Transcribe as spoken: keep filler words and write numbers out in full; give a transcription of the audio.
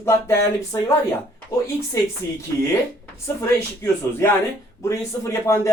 Mutlak değerli bir sayı var ya, o x eksi ikiyi sıfıra eşitliyorsunuz. Yani burayı sıfır yapan değer